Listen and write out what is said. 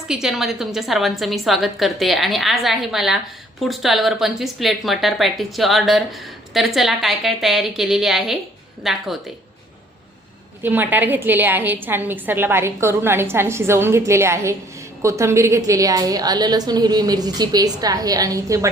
किचनमध्ये तुमच्या सर्वांचं मी स्वागत करते आणि आज आहे मला फूड स्टॉलवर 25 प्लेट मटर पॅटीसची ऑर्डर. तर चला, काय काय तयारी केलेली आहे दाखवते. इथे मटार घेतलेले आहे, छान मिक्सरला बारीक करून आणि छान शिजवून घेतलेले आहे. कोथिंबीर घेतलेली आहे, आलं लसूण हिरवी मिरचीची पेस्ट आहे आणि इथे.